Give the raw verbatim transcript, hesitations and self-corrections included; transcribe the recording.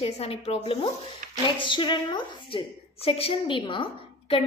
చేశాను ఈ problem. Next చూడండి మా, సెక్షన్ బీమా ఇక్కడ.